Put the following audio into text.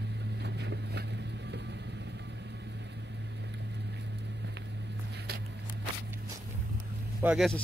Well, I guess it's